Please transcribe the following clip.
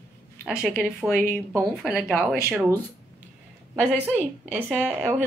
Achei que ele foi bom, foi legal, é cheiroso. Mas é isso aí. Esse é o